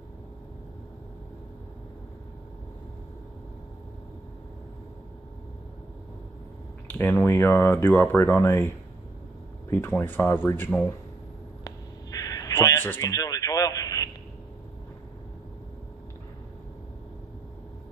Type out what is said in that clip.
And we do operate on a P25 regional trunk system. Utility 12.